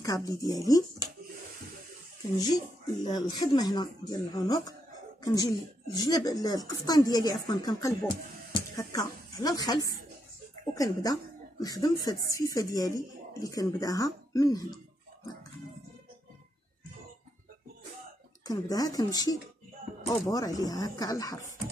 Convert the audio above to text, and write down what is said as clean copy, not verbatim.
الكابلي ديالي. كنجي الخدمة هنا ديال العنق، كنجي الجلب القفطان ديالي عفوا كنقلبو هكا على الخلف، وكنبدا نخدم في هاد السفيفه ديالي اللي كنبداها من هنا هكا، كنبداها كنمشي اوبور عليها هكا على الحرف.